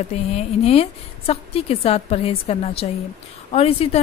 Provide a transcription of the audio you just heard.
हैं, इन्हें सख्ती के साथ परहेज़ करना चाहिए। और इसी तरह।